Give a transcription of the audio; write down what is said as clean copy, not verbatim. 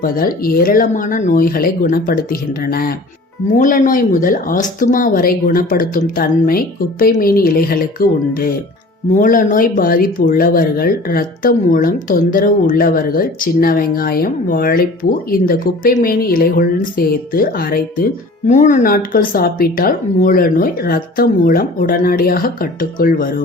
இருப்பதால் ஏராளமான நோய்களை குணப்படுத்துகின்றன. மூலநோய் முதல் ஆஸ்துமா வரை குணப்படுத்தும் தன்மை குப்பைமேனி இலைகளுக்கு உண்டு. மூலநோய் பாதிப்பு உள்ளவர்கள், இரத்த மூலம் தொந்தரவு உள்ளவர்கள் சின்ன வெங்காயம், வாழைப்பூ இந்த குப்பைமேனி இலைகளுடன் சேர்த்து அரைத்து 3 நாட்கள் சாப்பிட்டால் மூலநோய், இரத்த மூலம் உடனடியாக கட்டுக்குள் வரும்.